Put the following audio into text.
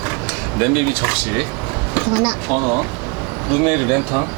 냄비 및 접시, 버너, 버너, 루메르 랜턴.